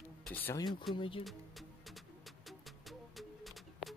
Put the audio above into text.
T'es sérieux ou quoi, ma gueule?